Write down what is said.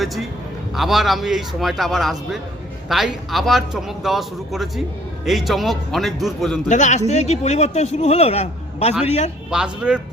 আবার আমি এই সময়টা আবার আসবে, তাই আবার চমক দেওয়া শুরু করেছি। এই চমক অনেক দূর পর্যন্ত। দাদা, আজ থেকে কি পরিবর্তন শুরু হলো বাঁশবেড়িয়ার? বাঁশবেড়িয়ার।